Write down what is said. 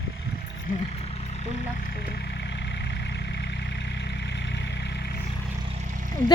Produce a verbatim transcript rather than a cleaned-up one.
ऊन लागतं.